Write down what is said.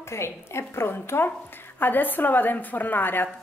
Ok, è pronto. Adesso lo vado a infornare a